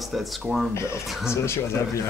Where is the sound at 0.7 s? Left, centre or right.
Left.